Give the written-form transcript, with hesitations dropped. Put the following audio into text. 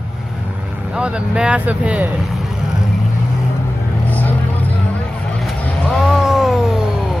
That was a massive hit. Oh.